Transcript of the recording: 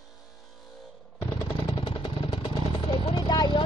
Segura daí.